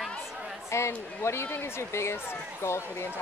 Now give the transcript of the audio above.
And what do you think is your biggest goal for the entire